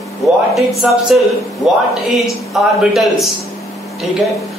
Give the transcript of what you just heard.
What is subshell, what is orbitals, ठीक है।